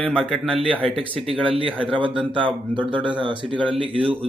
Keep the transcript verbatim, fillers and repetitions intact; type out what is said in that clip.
ಮಾರ್ಕೆಟ್ನಲ್ಲಿ, ಹೈಟೆಕ್ ಸಿಟಿಗಳಲ್ಲಿ, ಹೈದರಾಬಾದ್ ಅಂತ ದೊಡ್ಡ ದೊಡ್ಡ ಸಿಟಿಗಳಲ್ಲಿ ಇದು.